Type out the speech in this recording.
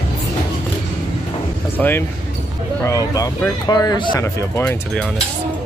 That's lame. Bro, bumper cars kind of feel boring, to be honest.